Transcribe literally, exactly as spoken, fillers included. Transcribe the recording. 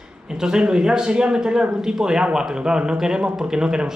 Entonces lo ideal sería meterle algún tipo de agua, pero claro, no queremos porque no queremos.